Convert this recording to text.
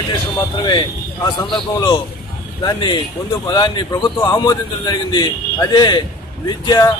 మాత్రమే ఆ సందర్భంలో దాన్ని ప్రభుత్వం ఆమోదించడం జరిగింది. అదే విద్య.